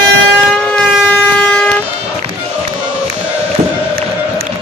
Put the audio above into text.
(no speech)